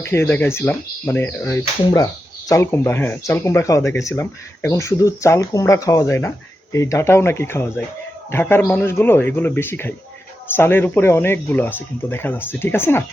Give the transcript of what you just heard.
খেয়ে দেখাইছিলাম, মানে কুমড়া, চাল কুমড়া, হ্যাঁ চাল কুমড়া খাওয়া দেখাইছিলাম। এখন শুধু চাল কুমড়া খাওয়া যায় না, এই ডাঁটাও নাকি খাওয়া যায়। ঢাকার মানুষগুলো এগুলো বেশি খায়। চালের উপরে অনেকগুলো আছে কিন্তু দেখা যাচ্ছে, ঠিক আছে না?